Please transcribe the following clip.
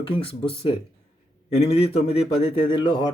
Bookings బుస్సే. 8, 9, 10 తేదీల్లో.